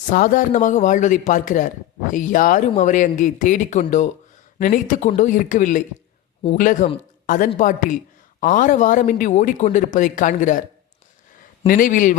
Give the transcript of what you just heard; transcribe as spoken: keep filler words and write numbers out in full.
சாதாரணமாக வாழ்வதை பார்க்கிறார். யாரும் அவரை அங்கே தேடிக்கொண்டோ நினைத்து கொண்டோ இருக்கவில்லை. உலகம் அதன் பாட்டில் ஆரவாரமின்றி ஓடிக்கொண்டிருப்பதை காண்கிறார். நினைவில்.